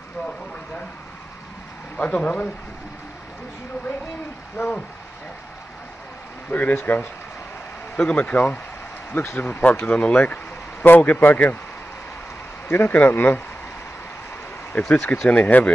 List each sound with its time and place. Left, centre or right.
2.0 s speech: left
4.6 s speech: left
6.5 s speech: left
9.1 s speech: left
9.4 s speech: left
12.6 s speech: left
14.7 s speech: left